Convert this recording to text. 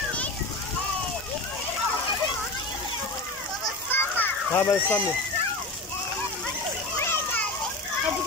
Tamam, ben ıslanmıyorum.